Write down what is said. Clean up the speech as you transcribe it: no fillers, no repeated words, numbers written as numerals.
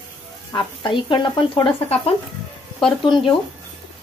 आता इकडनं पण थोडंसं आपण परतून घेऊ.